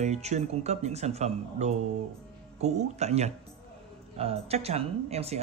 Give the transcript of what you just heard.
Chuyên cung cấp những sản phẩm đồ cũ tại Nhật. Chắc chắn em sẽ.